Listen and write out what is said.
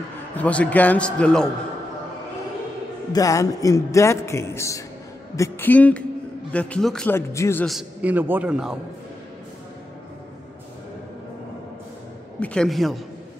It was against the law. Then, in that case, the king that looks like Jesus in the water now became healed.